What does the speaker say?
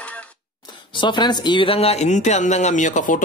So friends, ఈ విధంగా ఇంతే అందంగా మీ యొక్క ఫోటో.